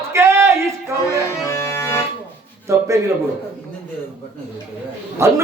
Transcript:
ಅದಕ್ಕೆ ಇಷ್ಟು ಕವಳೆ ತಪ್ಪೇನಿಲ್ಲ ಬಿಡು. ಅನ್ನು.